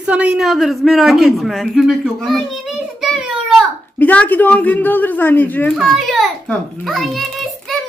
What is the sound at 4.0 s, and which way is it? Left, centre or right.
Speech, left.